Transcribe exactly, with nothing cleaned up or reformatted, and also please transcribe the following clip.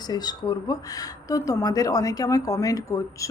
শেষ করব। তো তোমাদের অনেকে আমায় কমেন্ট করছো।